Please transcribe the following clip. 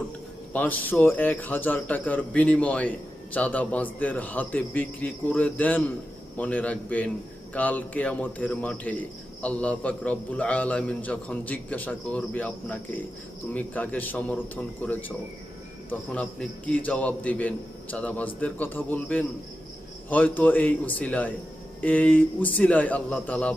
500 1000 টাকার বিনিময়ে চাঁদাবাজদের হাতে বিক্রি করে দেন, মনে রাখবেন কাল কেয়ামতের মাঠে আল্লাহ পাক রব্বুল আলামিন যখন জিজ্ঞাসা করবে আপনাকে, তুমি কাকে সমর্থন করেছ, তখন আপনি কি জবাব দিবেন? চাঁদাবাজদের কথা বলবেন? হয়তো এই উসিলায় আল্লাহ তাআলা।